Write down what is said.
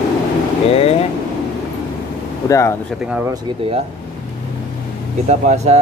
Oke. Udah untuk settingan roller segitu ya. Kita pasang.